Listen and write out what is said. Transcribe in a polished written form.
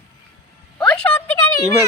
ওই সত্যিকার।